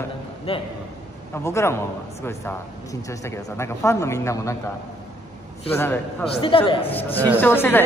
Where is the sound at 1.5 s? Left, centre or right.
Centre.